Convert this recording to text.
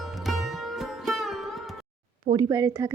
পরিবারে থাকা।